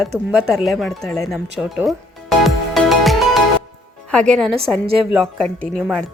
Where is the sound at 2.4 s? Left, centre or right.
Centre.